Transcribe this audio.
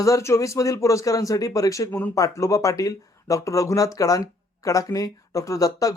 2024 मधील पुरस्कारांसाठी परीक्षक म्हणून पाटलोबा पाटील, डॉक्टर रघुनाथ कडाकणे, डॉक्टर दत्ता.